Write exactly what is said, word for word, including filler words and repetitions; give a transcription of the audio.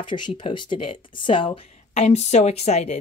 After she posted it. So I'm so excited.